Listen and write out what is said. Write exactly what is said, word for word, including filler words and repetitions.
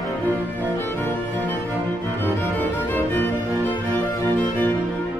(no speech)